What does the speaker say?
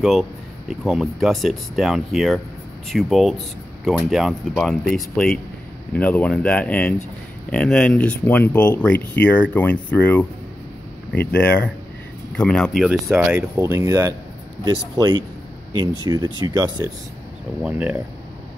They call them gussets down here. Two bolts going down to the bottom base plate, and another one on that end. And then just one bolt right here going through right there, coming out the other side, holding this plate into the two gussets. So one there.